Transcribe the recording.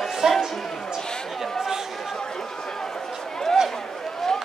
31。